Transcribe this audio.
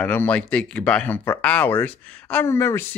Him, like thinking about him for hours. I remember